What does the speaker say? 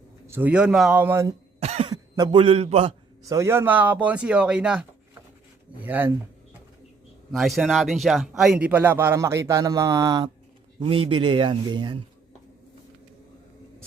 So yun mga kaman, nabulol pa. So yun mga kaponsi, okay na. Yan. Nice na natin siya. Ay, hindi pala, para makita ng mga bumibili yan, ganyan.